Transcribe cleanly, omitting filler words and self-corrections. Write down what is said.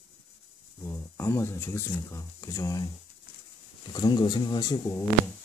뭐 아무한테나 주겠습니까? 그죠? 그런 거 생각하시고.